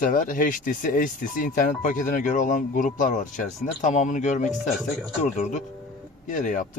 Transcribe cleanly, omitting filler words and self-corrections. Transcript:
Sefer HD'si, HD'si internet paketine göre olan gruplar var içerisinde. Tamamını görmek istersek durdurduk. Geri yaptık.